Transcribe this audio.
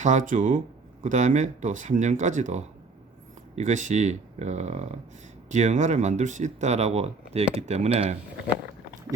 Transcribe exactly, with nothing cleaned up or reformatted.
사 주, 그 다음에 또 삼 년까지도 이것이 어, 기형아를 만들 수 있다라고 되어 있기 때문에.